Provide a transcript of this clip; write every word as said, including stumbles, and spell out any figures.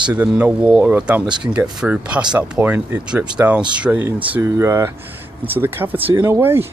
So then no water or dampness can get through past that point. It drips down straight into, uh, into the cavity and away.